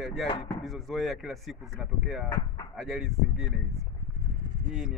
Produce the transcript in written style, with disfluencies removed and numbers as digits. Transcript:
Ajali tulizozoea kila siku zinatokea ajali zingine hizi. Hii ni